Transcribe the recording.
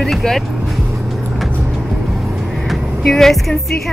Really good. You guys can see.